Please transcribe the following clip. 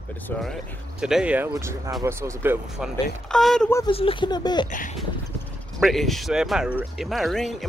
But it's alright. Today, yeah, we're just gonna have ourselves a bit of a fun day. The weather's looking a bit British, so it might rain, it